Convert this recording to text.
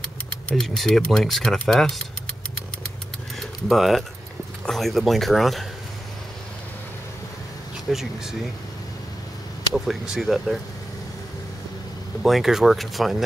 As you can see, it blinks kind of fast, but I'll leave the blinker on. As you can see, hopefully you can see that there. The blinker's working fine.